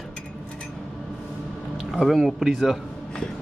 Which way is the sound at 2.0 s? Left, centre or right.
Centre.